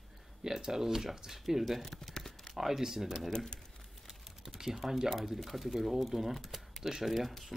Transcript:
Yeterli olacaktır. Bir de ID'sini dönelim ki hangi ID'li kategori olduğunu dışarıya.